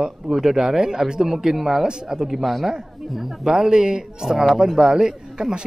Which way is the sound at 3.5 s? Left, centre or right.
Centre.